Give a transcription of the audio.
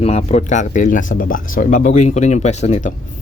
Mga fruit cocktail nasa baba. So ibabaguhin ko rin yung pwesto nito.